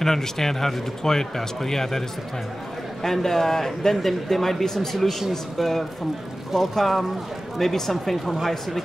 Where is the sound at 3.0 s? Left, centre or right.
Centre.